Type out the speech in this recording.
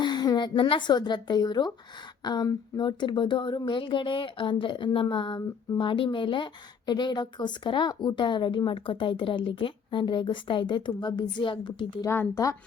ನನ್ನ ಸೋದರತ್ತೆ ಇವರು. ನೋಡ್ತಿರ್ಬೋದು, ಅವರು ಮೇಲ್ಗಡೆ ಅಂದರೆ ನಮ್ಮ ಮಾಡಿ ಮೇಲೆ ಎಡೆ ಇಡೋಕ್ಕೋಸ್ಕರ ಊಟ ರೆಡಿ ಮಾಡ್ಕೋತಾ ಇದ್ದಾರೆ. ಅಲ್ಲಿಗೆ ನಾನು ರೇಗಿಸ್ತಾ ಇದ್ದೆ, ತುಂಬ ಬ್ಯುಸಿ ಆಗಿಬಿಟ್ಟಿದ್ದೀರಾ ಅಂತ.